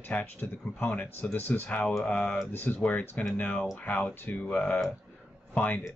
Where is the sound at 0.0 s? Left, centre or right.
Left.